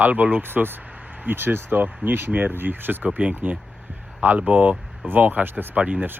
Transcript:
Albo luksus i czysto, nie śmierdzi, wszystko pięknie, albo wąchasz te spaliny.